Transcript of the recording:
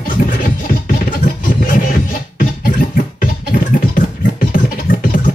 (no speech)